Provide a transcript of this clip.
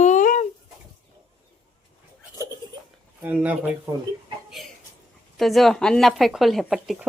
ના ભાઈ, ખોલ. તો જો, અન્ના ફાઈ ખોલ હે, પટ્ટી ખોલ.